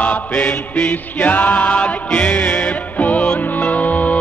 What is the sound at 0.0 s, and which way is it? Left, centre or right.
Chant, left.